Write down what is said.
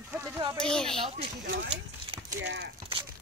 Put the strawberries in her mouth and she dies? Yeah.